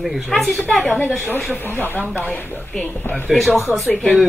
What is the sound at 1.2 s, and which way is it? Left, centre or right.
Speech, left.